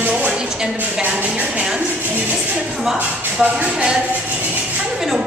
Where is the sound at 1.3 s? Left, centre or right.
Right.